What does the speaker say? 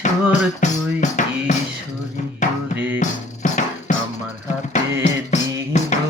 কিশোর তুই কিশোরী তোরে আমার হাতে দিব।